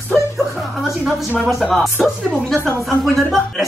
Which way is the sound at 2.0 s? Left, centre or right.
Centre.